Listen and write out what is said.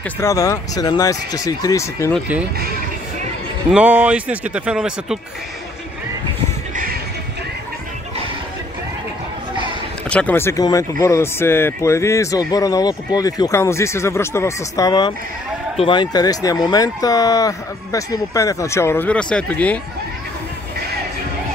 Естрада, 17 часа и 30 минути. Но истинските фенове са тук. Чакаме всеки момент отбора да се появи. За отбора на Локо Пловдив Йохан Зи се завръща в състава. Това е интересният момент. Без Любо Пенев начало, разбира се, ето ги.